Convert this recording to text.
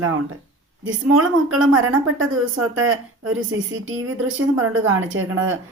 ഉണ്ട്. ജിസ്മോള് മക്കൾ മരണപ്പെട്ട ദിവസത്തെ ഒരു CCTV ദൃശ്യം എന്ന് പറഞ്ഞിട്ട് കാണിച്ചേക്കണത്.